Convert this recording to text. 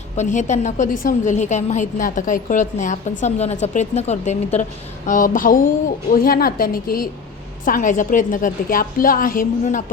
पण हे त्यांना कधी समजेल हे काय माहीत नाही, आता काही कळत नाही. आपण समजवण्याचा प्रयत्न करते मी तर भाऊ ह्या नात्याने की सांगायचा प्रयत्न करते की आपलं आहे म्हणून आपण.